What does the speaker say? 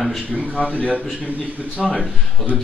Stimmkarte, der hat bestimmt nicht bezahlt. Also